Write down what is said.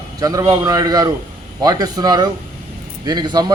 చంద్రబాబు నాయుడు గారు పాటిస్తున్నారు. దీనికి సంబంధించి.